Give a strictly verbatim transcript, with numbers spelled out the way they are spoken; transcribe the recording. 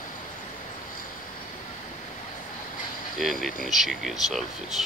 En liten skygge selfies.